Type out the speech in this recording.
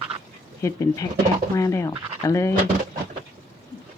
เฮ็ดเป็นแพ็คๆมาแล้วก็เลย